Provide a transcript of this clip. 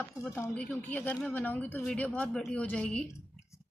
आपको बताऊंगी, क्योंकि अगर मैं बनाऊंगी तो वीडियो बहुत बड़ी हो जाएगी।